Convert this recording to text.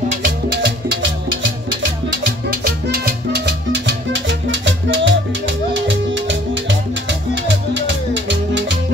(no speech)